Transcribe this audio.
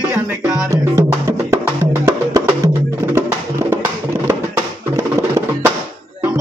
அன்னைக்காரு.